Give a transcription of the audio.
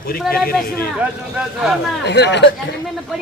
இப்படிதான் பேசுவேன். பேசுவேன், பேசுவேன். ஆமா. என்னை முன்ன படி.